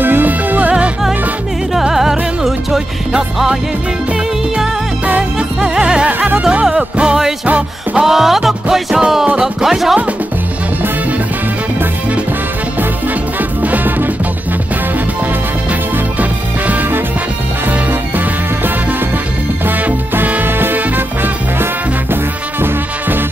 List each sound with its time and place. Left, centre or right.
0.0 s music: right
1.7 s music: centre
5.6 s music: centre
6.0 s music: right
6.4 s music: centre
8.0 s music: centre
9.0 s music: centre
13.4 s music: right
16.2 s music: right